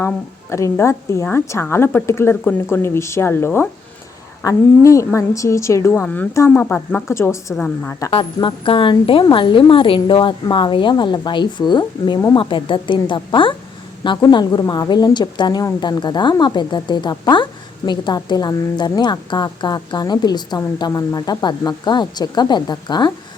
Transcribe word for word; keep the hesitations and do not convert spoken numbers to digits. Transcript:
రెండో అత్తయ్య చాలా పర్టికులర్ కొన్ని కొన్ని విషయాల్లో. అన్నీ మంచి చెడు అంతా మా పద్మక్క చూస్తుంది అనమాట. పద్మక్క అంటే మళ్ళీ మా రెండో మావయ్య వాళ్ళ వైఫ్. మేము మా పెద్ద అత్తయ్యని తప్ప, నాకు నలుగురు మావయ్యలని చెప్తానే ఉంటాను కదా, మా పెద్ద అత్తయ్య తప్ప మిగతా అత్తయ్యలందరినీ అక్క అక్క అక్క అనే పిలుస్తూ ఉంటాం అనమాట. పద్మక్క, అచ్చక్క, పెద్దక్క.